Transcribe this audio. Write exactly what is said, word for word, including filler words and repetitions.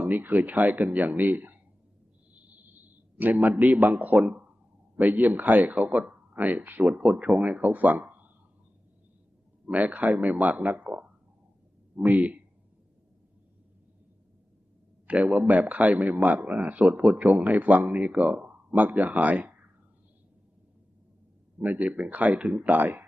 นี้เคยใช้กันอย่างนี้ ในมัดนี้บางคน ไปเยี่ยมไข้เขาก็ให้สวดโพชฌงค์ให้เขาฟัง แม้ไข้ไม่มากนักก็ มี แต่ว่าแบบไข้ไม่มากนะสวดโพชฌงค์ให้ฟังนี่ก็มักจะหาย ไม่ใช่เป็นไข้ถึงตาย